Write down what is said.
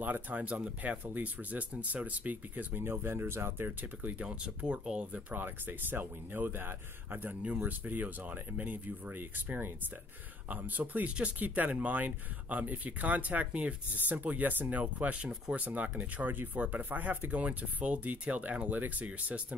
A lot of times I'm the path of least resistance, so to speak, because we know vendors out there typically don't support all of their products they sell. We know that. I've done numerous videos on it, and many of you have already experienced it. So please just keep that in mind. If you contact me, if it's a simple yes and no question, of course, I'm not going to charge you for it. But if I have to go into full detailed analytics of your system,